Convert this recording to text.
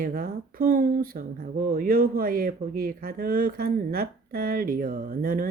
풍성하고 여호와의 복이 가득한 납달리여, 너는.